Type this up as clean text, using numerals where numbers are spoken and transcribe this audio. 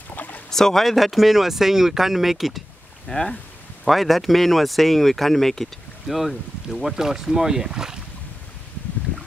So why that man was saying we can't make it? Huh? Why that man was saying we can't make it? No, the water was small, yeah.